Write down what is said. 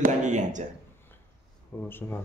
Qo'ldan kelgancha. Xo'sh.